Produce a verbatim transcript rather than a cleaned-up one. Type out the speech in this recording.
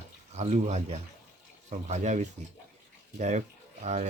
আলু ভাজা, সব ভাজা বেশি। যাই হোক, আর।